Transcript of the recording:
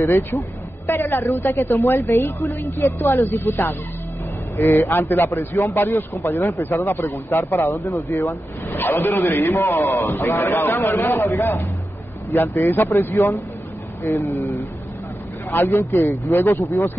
Derecho. Pero la ruta que tomó el vehículo inquietó a los diputados. Ante la presión, varios compañeros empezaron a preguntar para dónde nos llevan. ¿A dónde nos dirigimos, encargado? Y ante esa presión, alguien que luego supimos que